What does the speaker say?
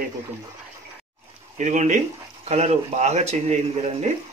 అయిపోతుంది. ఇదిగోండి కలరు బాగా చేంజ్ అయింది కదండి.